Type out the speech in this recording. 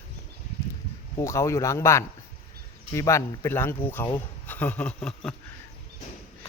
ภูเขาอยู่หลังบ้าน มีบ้านเป็นหลังภูเขา